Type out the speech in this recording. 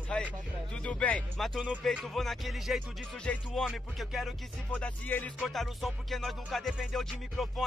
Aí, tudo bem, mato no peito, vou naquele jeito de sujeito homem, porque eu quero que se foda se eles cortaram o som, porque nós nunca dependeu de microfone.